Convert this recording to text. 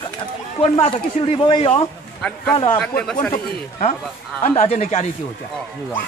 Pon ma to kisil di bo yo. Kala pon to. Ha? Anda je ne kya di chiu cha.